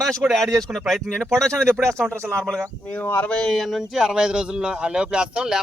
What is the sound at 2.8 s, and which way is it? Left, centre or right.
Speech, left.